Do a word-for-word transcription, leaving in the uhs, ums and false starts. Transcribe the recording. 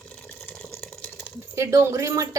हे डोंगरी मटण.